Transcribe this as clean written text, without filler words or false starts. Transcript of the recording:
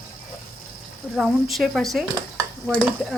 Round shape असे वडी.